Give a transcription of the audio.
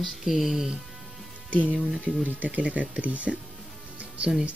Que tiene una figurita que la caracteriza. Son